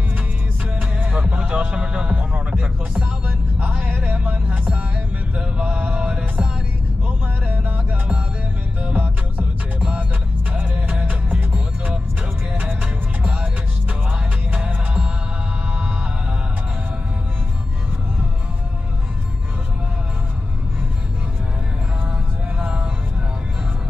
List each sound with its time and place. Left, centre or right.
0.7 s music: right
13.2 s music: right